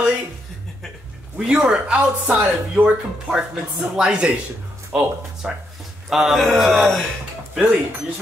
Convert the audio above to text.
Billy, you are outside of your compartmentalization. Oh, sorry. Billy, you're